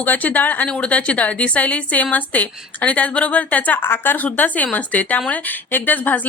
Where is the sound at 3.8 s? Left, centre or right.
Left.